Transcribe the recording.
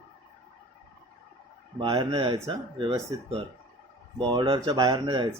बाहेर नाही जायचं, व्यवस्थित कर. बॉर्डरच्या बाहेर नाही जायचं.